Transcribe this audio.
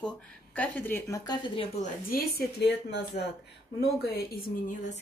На кафедре была 10 лет назад. Многое изменилось.